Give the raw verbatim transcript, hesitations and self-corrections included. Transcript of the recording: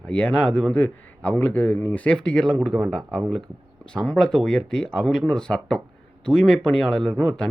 ஏன்னா அது வந்து அவங்களுக்கு நீங்கள் சேஃப்டி கியர்லாம் கொடுக்க வேண்டாம். அவங்களுக்கு சம்பளத்தை உயர்த்தி அவங்களுக்குன்னு ஒரு சட்டம், தூய்மை பணியாளர்களுக்குன்னு ஒரு தனி.